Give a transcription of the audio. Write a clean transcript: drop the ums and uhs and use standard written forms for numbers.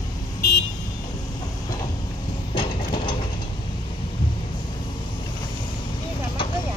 นี่ค่ะ มันก็อยา